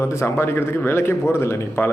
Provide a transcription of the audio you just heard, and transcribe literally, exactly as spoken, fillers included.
வந்து சம்பாதிக்கிறதுக்கு வேலைக்கே போகிறதில்ல. இன்றைக்கி பல.